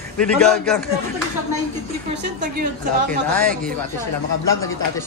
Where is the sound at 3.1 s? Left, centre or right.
Right.